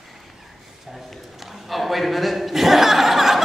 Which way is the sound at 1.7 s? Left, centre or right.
Centre.